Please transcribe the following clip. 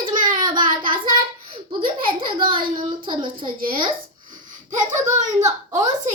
Merhaba arkadaşlar. Bugün Pentagon oyununu tanıtacağız. Pentagon oyunda 18